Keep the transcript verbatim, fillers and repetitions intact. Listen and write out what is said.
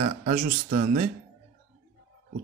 Ajustando, né? O